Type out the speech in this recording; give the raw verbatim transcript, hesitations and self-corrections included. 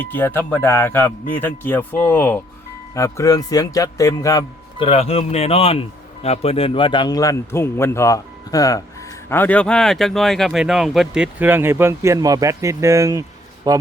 เกียร์ธรรมดาครับ มีทั้งเกียร์ four ครับเครื่องเสียงจัดเต็มครับ กระหึ่มแน่นอนครับเพิ่นเอิ้นว่าดังลั่นทุ่งวันเถาะ เอาเดี๋ยวผ้าจักหน้อยครับให้น้องเพิ่นติดเครื่องให้เบิ่งเปลี่ยนหม้อแบตนิดนึง